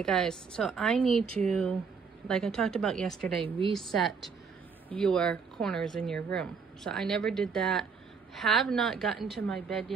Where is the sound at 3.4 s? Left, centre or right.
Centre.